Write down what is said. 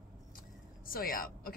So yeah, okay.